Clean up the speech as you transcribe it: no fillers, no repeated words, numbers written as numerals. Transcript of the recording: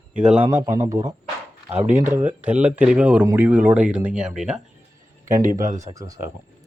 இதெல்லாம் தான் பண்ண போகிறோம் அப்படின்றத தெள்ள தெளிவாக ஒரு முடிவுகளோடு இருந்தீங்க அப்படின்னா கண்டிப்பாக அது சக்ஸஸ் ஆகும்.